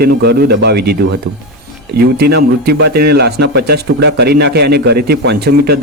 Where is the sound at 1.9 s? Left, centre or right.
Right.